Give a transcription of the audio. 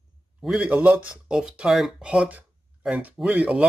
really a lot of time hot and really a long.